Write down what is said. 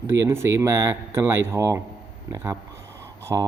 เหรียญเสมาไกลทองนะครับ ขอ